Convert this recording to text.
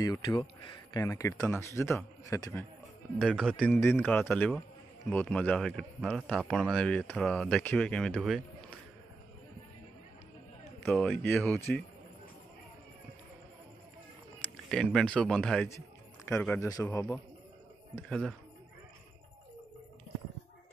ଉଠିବ, କାହିଁକିନା କୀର୍ତ୍ତନ ଆସୁଛି ତ ସେଥିପାଇଁ। ଦୀର୍ଘ 3 ଦିନ କାଳ ଚାଲିବ, ବହୁତ ମଜା ହୁଏ କୀର୍ତ୍ତନର। ତ ଆପଣମାନେ ବି ଏଥର ଦେଖିବେ କେମିତି ହୁଏ। ତ ଇଏ ହେଉଛି ଟେଣ୍ଟ ଫେଣ୍ଟ ସବୁ ବନ୍ଧା ହେଇଛି, କାରୁକାର୍ଯ୍ୟ ସବୁ ହେବ, ଦେଖାଯାଉ।